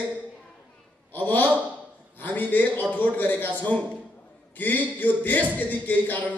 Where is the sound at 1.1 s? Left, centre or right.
Left.